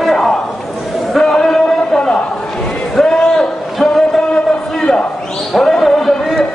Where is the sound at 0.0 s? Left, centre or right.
Centre.